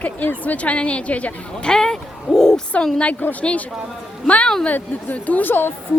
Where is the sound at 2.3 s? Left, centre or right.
Centre.